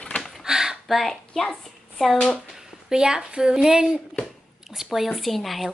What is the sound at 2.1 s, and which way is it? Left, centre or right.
Speech, centre.